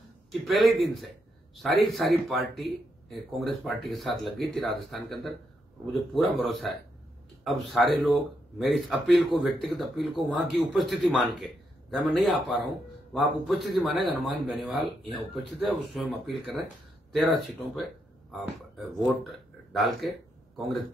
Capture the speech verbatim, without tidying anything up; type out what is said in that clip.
कि पहले ही दिन से सारी सारी पार्टी कांग्रेस पार्टी के साथ लग गई थी राजस्थान के अंदर। मुझे पूरा भरोसा है कि अब सारे लोग मेरी इस अपील को, व्यक्तिगत अपील को वहां की उपस्थिति मान के, जहां मैं नहीं आ पा रहा हूं वहां आप उपस्थिति मानेगा, हनुमान बेनीवाल यहाँ उपस्थित है, वो स्वयं अपील कर रहे हैं, तेरह सीटों पर आप वोट डाल के कांग्रेस।